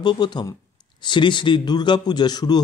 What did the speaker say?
সর্বপ্রথম শ্রী শ্রী দুর্গাপূজা শুরু।